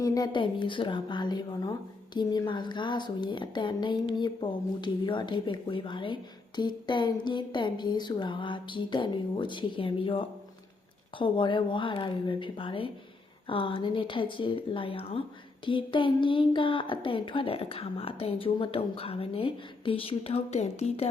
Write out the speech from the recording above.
ညင်းနဲ့တန်ပြင်းဆိုတာဘာလဲပေါ့နော်။ဒီမြန်မာစကားဆိုရင်အတန်နှိမ့်မြင့်ပေါ်မူတည်ပြီးတော့အဓိပ္ပာယ်ကွဲပါတယ်။ဒီတန်ညင်းတန်ပြင်းဆိုတာကဗျည်းတန်တွေကိုအခြေခံပြီးတော့ခေါ်ပေါ်တဲ့ဝေါဟာရတွေပဲဖြစ်ပါတယ်။နည်းနည်းထပ်ကြည့်လိုက်ရအောင်။ဒီတန်ညင်းကအတန်ထွက်တဲ့အခါမှာအတန်ကျိုးမတုံခါပဲနဲ့လေရှူထုတ်တန်တီးတ